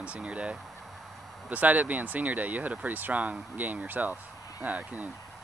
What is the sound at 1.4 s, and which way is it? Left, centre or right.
Speech, centre.